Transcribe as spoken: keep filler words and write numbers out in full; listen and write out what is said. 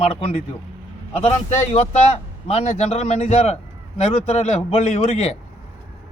ಮಾಡ್ಕೊಂಡಿದ್ದೀವಿ. ಅದರಂತೆ ಇವತ್ತ ಮಾನ್ಯ ಜನರಲ್ ಮ್ಯಾನೇಜರ್, ನೈಋತ್ಯ ರೈಲ್ವೆ ಹುಬ್ಬಳ್ಳಿ ಇವರಿಗೆ.